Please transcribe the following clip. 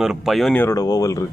ஒரு பயோனியரோட ஓவல் இருக்கு.